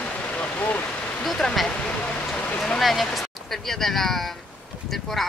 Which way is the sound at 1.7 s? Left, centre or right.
Left.